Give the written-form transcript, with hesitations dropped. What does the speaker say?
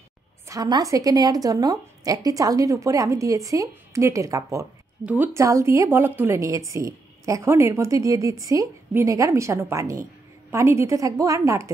ছানা সেকে নেওয়ার জন্য একটি চালনির উপরে আমি দিয়েছি নেটের কাপড়। দুধ জাল দিয়ে বলক তুলে নিয়েছি। এখন এর মধ্যে দিয়ে দিচ্ছি ভিনেগার মিশানো পানি। পানি দিতে থাকবো আর নাড়তে।